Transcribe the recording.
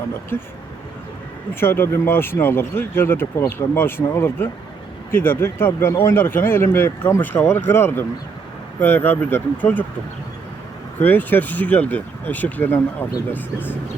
Rahmetlik. 3 ayda bir maaşını alırdı. Gelirdi Polat'ta maaşını alırdı. Giderdik. Tabii ben oynarken elimi kamış kavarı kırardım. Veya kaybederdim. Çocuktum. Köye çerçici geldi. Eşeklerden affedersiniz.